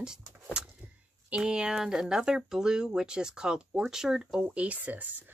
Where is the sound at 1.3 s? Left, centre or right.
Centre.